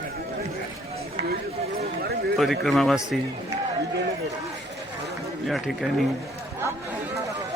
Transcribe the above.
परिक्रमावासी या ठिकाणी.